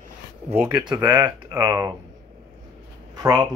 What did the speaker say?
We'll get to that probably.